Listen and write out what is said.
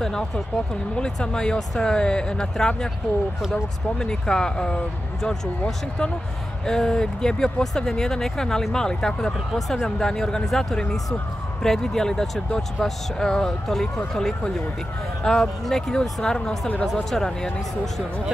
Je po okolnim ulicama i ostao je na travnjaku kod ovog spomenika Georgeu Washingtonu, gdje je bio postavljen jedan ekran, ali mali, tako da pretpostavljam da ni organizatori nisu predvidjeli da će doći baš toliko ljudi. Neki ljudi su naravno ostali razočarani jer nisu ušli unutra.